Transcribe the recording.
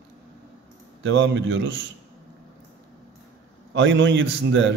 Devam ediyoruz. Ayın 17'sinde.